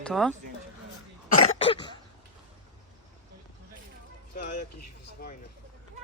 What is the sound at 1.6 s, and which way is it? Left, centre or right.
Cough, centre.